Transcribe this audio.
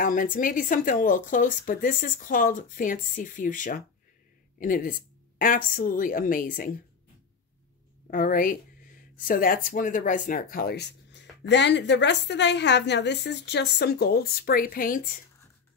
Elements, maybe something a little close, but this is called Fantasy Fuchsia, and it is absolutely amazing. All right, so that's one of the RezinArt colors. Then the rest that I have, now this is just some gold spray paint.